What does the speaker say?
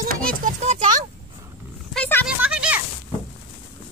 នេះឈួតឈួតចឹងហើយសាបវាមកហើយនេះ។